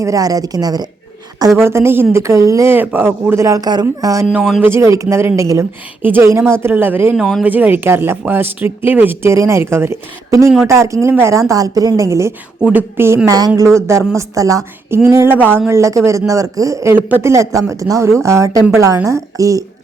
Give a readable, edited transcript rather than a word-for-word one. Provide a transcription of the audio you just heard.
ഇവർ ആരാധിക്കുന്നവർ. അതുപോലെ തന്നെ ഹിന്ദുക്കളിൽ കൂടുതൽ ആൾക്കാരും നോൺ വെജ് കഴിക്കുന്നവരുണ്ടെങ്കിലും ഈ ജൈന മതത്തിലുള്ളവർ നോൺ വെജ് കഴിക്കാറില്ല. സ്ട്രിക്ട്ലി വെജിറ്റേറിയൻ ആയിരിക്കും അവർ. പിന്നെ ഇങ്ങോട്ട് ആർക്കെങ്കിലും വരാൻ താല്പര്യം ഉണ്ടെങ്കിൽ ഉടുപ്പി, മാംഗ്ലൂർ, ധർമ്മസ്ഥല ഇങ്ങനെയുള്ള ഭാഗങ്ങളിലൊക്കെ വരുന്നവർക്ക് എളുപ്പത്തിൽ എത്താൻ പറ്റുന്ന ഒരു ടെമ്പിളാണ് ഈ